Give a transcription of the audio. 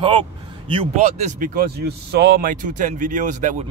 Hope you bought this because you saw my 210 videos. That would